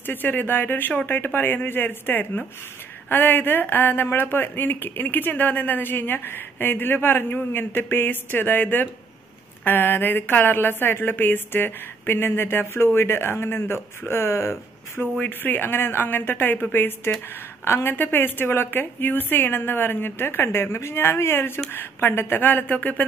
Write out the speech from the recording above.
ചെറിയതായിട്ടൊരു ഷോർട്ടായിട്ട് പറയാമെന്ന് വിചാരിച്ചിട്ടായിരുന്നു. അതായത് നമ്മളിപ്പോൾ എനിക്ക് ചിന്ത വന്നത് എന്താണെന്ന് വെച്ച് കഴിഞ്ഞാൽ, ഇതിൽ പറഞ്ഞു ഇങ്ങനത്തെ പേസ്റ്റ്, അതായത് കളർലെസ് ആയിട്ടുള്ള പേസ്റ്റ്, പിന്നെ എന്നിട്ട് ഫ്ലൂയിഡ്, അങ്ങനെ എന്തോ ഫ്ലൂയിഡ് ഫ്രീ, അങ്ങനത്തെ ടൈപ്പ് പേസ്റ്റ്, അങ്ങനത്തെ പേസ്റ്റുകളൊക്കെ യൂസ് ചെയ്യണമെന്ന് പറഞ്ഞിട്ട് കണ്ടായിരുന്നു. പക്ഷെ ഞാൻ വിചാരിച്ചു പണ്ടത്തെ കാലത്തൊക്കെ ഇപ്പം